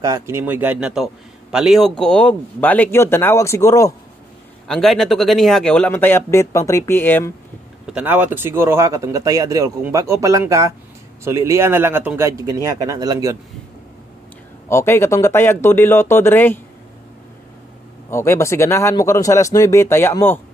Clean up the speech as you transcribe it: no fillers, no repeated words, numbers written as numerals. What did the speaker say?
Ka kini mo'y guide na to. Palihog ko og balik yun, tanawag siguro. Ang guide na to kaganiha kay wala man tay update pang 3 PM. So tanawa tog siguro ha katong gataya diri or kung bag-o pa lang ka, so lilian na lang atong guide ganiha kana na lang gyud. Okay, katong gatayag 2D Lotto dire. Okay, basi ganahan mo karon sa alas 9, taya mo.